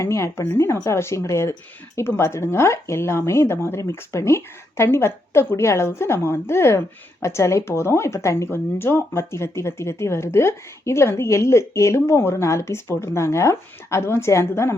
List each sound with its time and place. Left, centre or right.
0.0 s speech: left